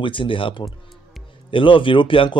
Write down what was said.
Wetin dey happen. A lot of European.